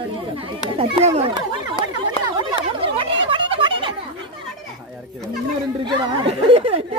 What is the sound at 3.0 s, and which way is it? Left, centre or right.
Turkey, right.